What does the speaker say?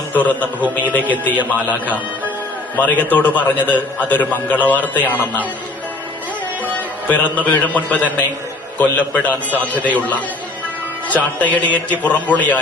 തുറന്ന് ഭൂമിയിലേക്ക് എത്തിയ മാലാഖ മറിയത്തോട് പറഞ്ഞത് അതൊരു മംഗളവാർത്തയാണെന്നാണ്. പിറന്നു വീഴും മുൻപ് തന്നെ കൊല്ലപ്പെടാൻ സാധ്യതയുള്ള, ചാട്ടയടിയേറ്റി പുറംപൊളിയാ.